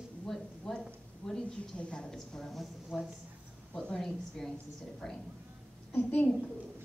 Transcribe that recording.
What did you take out of this program? What learning experiences did it bring? I think